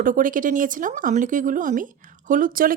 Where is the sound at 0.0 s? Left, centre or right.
Right.